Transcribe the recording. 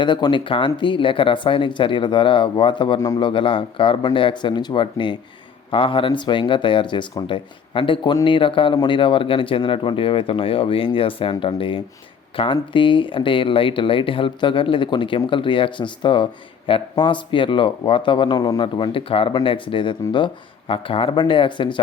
లేదా కొన్ని కాంతి లేక రసాయనిక చర్యల ద్వారా వాతావరణంలో గల కార్బన్ డైఆక్సైడ్ నుంచి వాటిని ఆహారాన్ని స్వయంగా తయారు చేసుకుంటాయి. అంటే కొన్ని రకాల మొనీరా వర్గానికి చెందినటువంటి ఏవైతే ఉన్నాయో అవి ఏం చేస్తాయంటండి, కాంతి అంటే లైట్ హెల్ప్తో కానీ లేదా కొన్ని కెమికల్ రియాక్షన్స్తో అట్మాస్ఫియర్లో వాతావరణంలో ఉన్నటువంటి కార్బన్ డైఆక్సైడ్ ఏదైతే ఉందో ఆ కార్బన్ డైఆక్సైడ్ని.